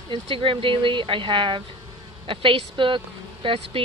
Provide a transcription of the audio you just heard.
Instagram daily. I have a Facebook, Bespy.